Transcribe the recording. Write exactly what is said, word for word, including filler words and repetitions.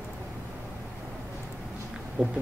ఉప్పు.